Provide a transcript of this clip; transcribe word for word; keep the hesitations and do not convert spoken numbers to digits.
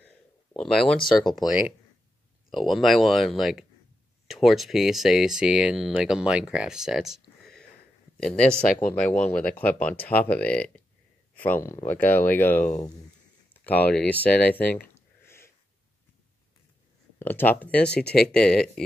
One by one circle plate, a one by one like torch piece that you see in like a Minecraft sets, and this like one by one with a clip on top of it from like a Lego Call of Duty set, I think. On top of this, you take the